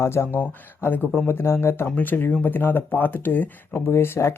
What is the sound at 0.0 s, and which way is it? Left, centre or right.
Speech, left.